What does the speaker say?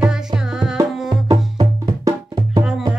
Shyam.